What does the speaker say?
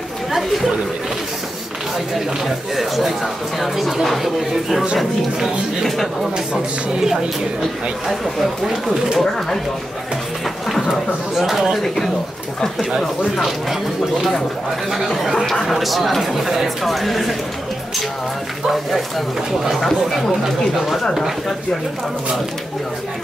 これでもいいよ。セクシー俳優。はい。